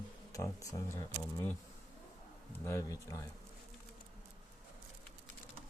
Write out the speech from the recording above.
Та це Realme 9i.